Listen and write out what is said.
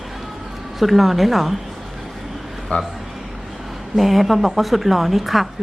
สุดหล่อเนี่ยเหรอ ครับ แหมพอบอกว่าสุดหล่อนี่ขับ